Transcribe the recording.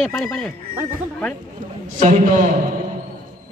ସହିତ।